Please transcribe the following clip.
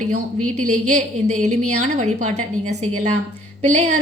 வீட்டிலேயே இந்த எளிமையான வழிபாட்டை நீங்கள் செய்யலாம். பிள்ளையார்.